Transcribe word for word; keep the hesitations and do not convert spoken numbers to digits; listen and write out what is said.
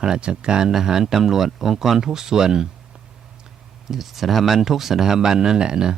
ข้าราชการทหารตำรวจองค์กรทุกส่วน สถาบันทุกสถาบันนั่นแหละนะ